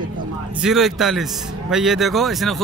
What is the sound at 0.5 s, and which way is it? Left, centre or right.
A man's voice, centre.